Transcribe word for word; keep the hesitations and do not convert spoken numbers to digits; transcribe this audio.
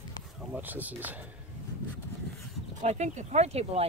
How much this is. Well, I think the card table I